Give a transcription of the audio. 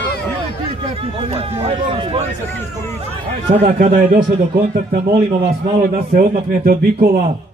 Sada kada je došlo do kontakta, molimo vas malo da se odmaknete od bikova.